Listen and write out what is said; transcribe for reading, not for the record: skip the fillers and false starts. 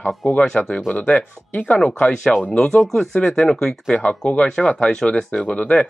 発行会社ということで、以下の会社を除くすべての QUICPay 発行会社が対象ですということで、